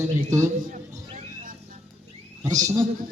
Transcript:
मिळतो. हसमुख.